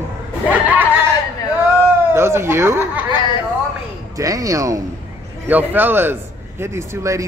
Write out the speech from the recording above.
No. Those are you? Yes. Damn. Yo, fellas, hit these two ladies.